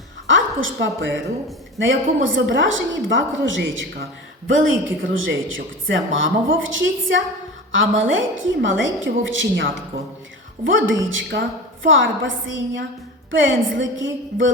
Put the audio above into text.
Аркуш паперу, на якому зображені два кружечка. Великий кружечок – це мама вовчиця, а маленький – маленьке вовченятко. Водичка, фарба синя, пензлики.